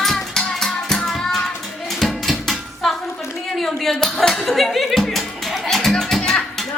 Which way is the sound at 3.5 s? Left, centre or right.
Centre.